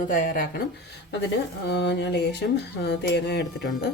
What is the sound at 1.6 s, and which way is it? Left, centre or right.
Speech, left.